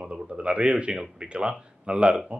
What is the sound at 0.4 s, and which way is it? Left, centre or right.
Speech, right.